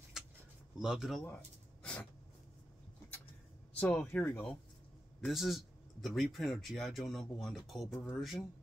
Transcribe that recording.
Loved it a lot. So here we go. This is the reprint of G.I. Joe number 1, the Cobra version.